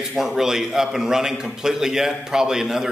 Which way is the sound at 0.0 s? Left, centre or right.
Centre.